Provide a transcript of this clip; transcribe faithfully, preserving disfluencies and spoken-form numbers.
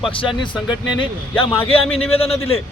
पक्षांनी, संघटनेने या मागे आम्ही निवेदनं दिले.